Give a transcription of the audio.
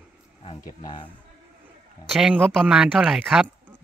อ่างเก็บน้ำ ใช้งบประมาณเท่าไหร่ครับ?